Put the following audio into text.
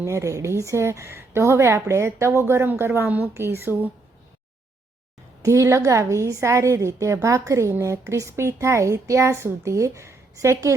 Ready છે. તો હવે આપણે તવો ગરમ કરવા મૂકીશું. ઘી લગાવી સારી રીતે ભાખરીને ક્રિસ્પી થાય ત્યાં સુધી શેકી.